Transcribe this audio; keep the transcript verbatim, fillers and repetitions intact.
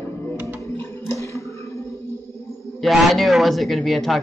Yeah, I knew it wasn't gonna be a talk.